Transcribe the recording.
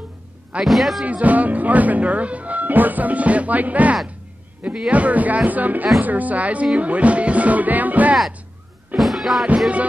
I guess he's a carpenter or some shit like that. If he ever got some exercise, he wouldn't be so damn fat. Scott is a